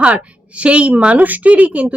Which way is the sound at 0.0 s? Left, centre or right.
Right.